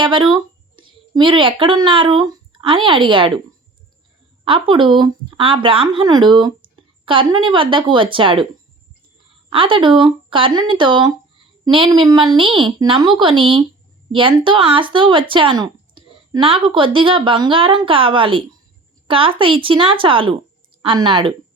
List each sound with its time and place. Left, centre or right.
0.0 s speech: centre
4.4 s a woman's voice: right
9.5 s a woman's voice: centre